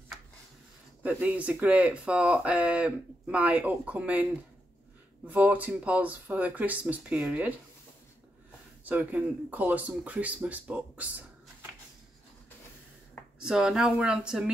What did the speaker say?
But these are great for my upcoming voting polls for the Christmas period. So we can colour some Christmas books. So now we're on to